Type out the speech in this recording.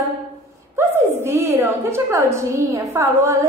Vocês viram que a tia Claudinha falou a